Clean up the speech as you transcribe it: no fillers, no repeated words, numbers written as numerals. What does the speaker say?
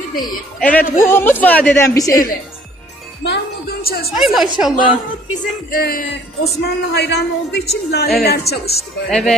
Değil. Evet, bu umut vaat eden bir şey. Evet. Mahmud'un çalışması. Ay maşallah. Mahmud bizim Osmanlı hayranı olduğu için laleler çalıştı böyle. Evet.